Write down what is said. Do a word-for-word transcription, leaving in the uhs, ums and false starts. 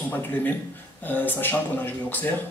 Pas tous les mêmes, euh, sachant qu'on a joué Auxerre.